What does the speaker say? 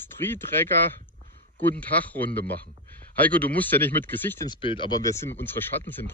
Industrietrecker Guten Tag Runde machen. Heiko, du musst ja nicht mit Gesicht ins Bild, aber unsere Schatten sind.